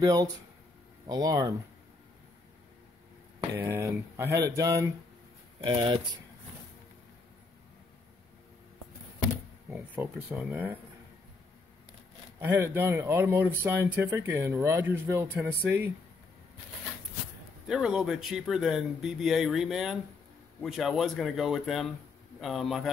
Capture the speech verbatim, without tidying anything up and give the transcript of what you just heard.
Built alarm, and I had it done at, won't focus on that. I had it done at Automotive Scientific in Rogersville, Tennessee. They were a little bit cheaper than B B A Reman, which I was gonna go with them. Um, I've had